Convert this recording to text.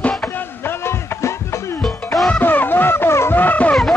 What that Lily did to me. Lobo, Lobo, Lobo.